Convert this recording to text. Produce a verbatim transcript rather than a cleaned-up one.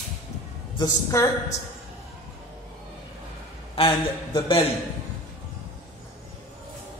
The skirt and the belly.